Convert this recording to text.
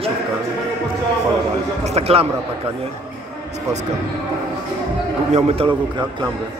Cholera. Jest ta klamra taka, nie? Z Polska. Miał metalową klamrę.